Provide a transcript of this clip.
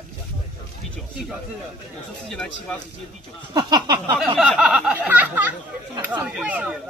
第九次，我说之前来七八次，今天第九次。重点是。